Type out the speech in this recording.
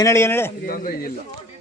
ಏನು ಹೇಳಿ, ಏನು ಹೇಳಿ? ಇಲ್ಲ.